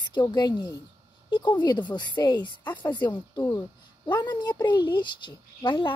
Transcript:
Que eu ganhei. E convido vocês a fazer um tour lá na minha playlist. Vai lá.